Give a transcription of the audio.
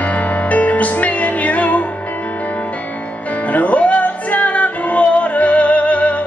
It was me and you, and a whole town underwater.